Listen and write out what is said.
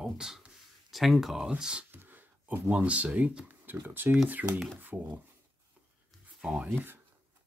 10 cards of one suit. So we've got 2, 3, 4, 5.